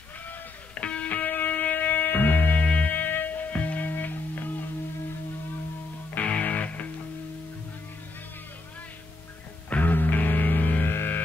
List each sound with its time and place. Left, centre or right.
0.7 s music: centre
6.1 s music: left
9.7 s music: left